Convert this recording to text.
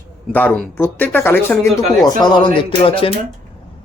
দারুণ, প্রত্যেকটা কালেকশন কিন্তু খুব অসাধারণ দেখতে পাচ্ছেন।